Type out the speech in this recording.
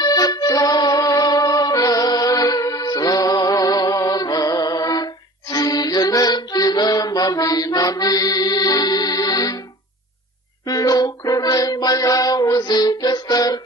Slavă, slavă, ție ne închinăm, amin, amin. Lucruri nemai auzite, stări.